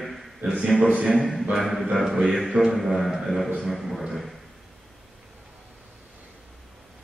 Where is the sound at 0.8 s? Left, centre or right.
Right.